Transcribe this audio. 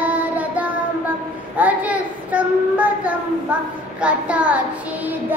Sharadamba अजस्रं मदम्बा कटाक्षी.